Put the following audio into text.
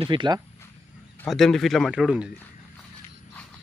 ఫీట్ల 18 ఫీట్ల మట్టి రోడ్ ఉంది ఇది.